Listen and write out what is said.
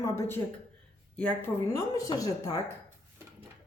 Ma być jak powinno? Myślę, że tak.